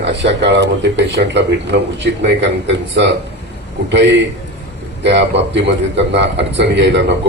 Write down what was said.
अशा काळामध्ये पेशंटला भेटणं उचित नाही, कारण त्यांचं कुठेही त्या बाबतीमध्ये त्यांना अडचण यायला नको.